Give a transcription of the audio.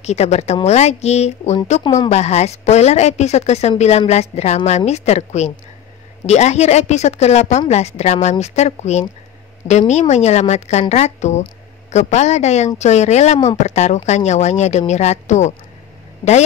Kita bertemu lagi untuk membahas spoiler episode ke-19 drama Mr. Queen. Di akhir episode ke-18 drama Mr. Queen, demi menyelamatkan Ratu, Kepala Dayang Choi rela mempertaruhkan nyawanya demi Ratu.